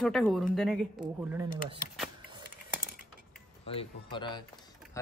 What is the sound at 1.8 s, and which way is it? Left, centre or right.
Speech, left.